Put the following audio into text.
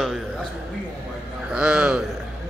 Hell yeah. That's what we on right now. Hell yeah.